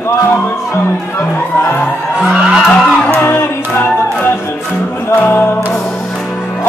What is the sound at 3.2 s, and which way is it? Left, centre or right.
Music, left.